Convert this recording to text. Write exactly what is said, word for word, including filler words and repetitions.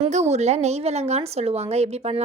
எங்கள் ஊரில் நெய் விலங்கான்னு சொல்லுவாங்க. எப்படி பண்ணலாம்?